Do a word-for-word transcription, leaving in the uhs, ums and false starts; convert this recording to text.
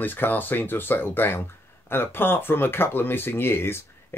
This car seemed to have settled down, and apart from a couple of missing years,